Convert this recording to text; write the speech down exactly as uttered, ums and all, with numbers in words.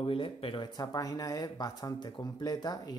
Móviles, pero esta página es bastante completa y